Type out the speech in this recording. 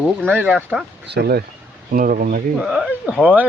হোক নাই রাস্তা। চলে কোনো রকম নাকি? ওই হয়।